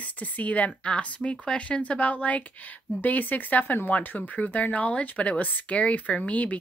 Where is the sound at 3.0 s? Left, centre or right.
Left.